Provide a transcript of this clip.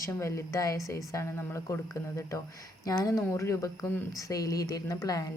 വലുതായ സൈസാണ് നമ്മൾ കൊടുക്കുന്നത് കേട്ടോ. ഞാൻ 100 രൂപക്കും സെയിൽ ചെയ്തിരുന്ന പ്ലാന്റ്.